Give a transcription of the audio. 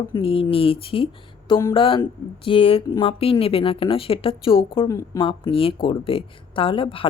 নিয়ে নিয়েছি। তোমরা যে মাপই নেবে না কেন সেটা চৌকোর মাপ নিয়ে করবে, তাহলে ভালো।